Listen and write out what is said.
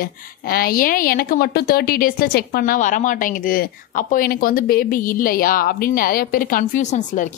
ஏன் எனக்கு மட்டும் 30 டேஸில் செக் பண்ணால் வரமாட்டேங்குது, அப்போது எனக்கு வந்து பேபி இல்லையா அப்படின்னு நிறைய பேர் கன்ஃபியூஷன்ஸில் இருக்கீங்க.